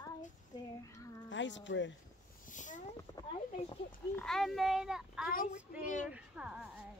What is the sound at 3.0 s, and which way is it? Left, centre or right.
Speech, centre.